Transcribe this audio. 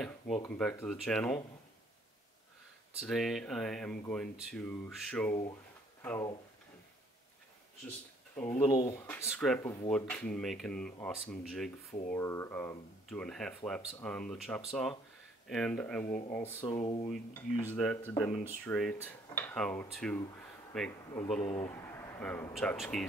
Welcome back to the channel. Today I am going to show how just a little scrap of wood can make an awesome jig for doing half laps on the chopsaw, and I will also use that to demonstrate how to make a little tchotchke